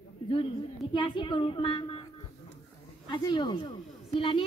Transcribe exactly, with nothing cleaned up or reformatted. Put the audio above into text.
जुन ऐतिहासिकको रूपमा आज यो शिलान्यास।